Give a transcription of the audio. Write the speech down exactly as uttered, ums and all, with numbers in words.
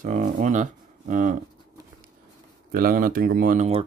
So, una, uh, kailangan natin gumawa ng work.